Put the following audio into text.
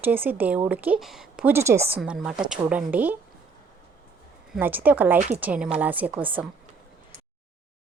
చేసి దేవుడికి పూజ చేస్తుందన్నమాట. చూడండి, నచ్చితే ఒక లైక్ ఇచ్చేయండి మా లాస్య కోసం.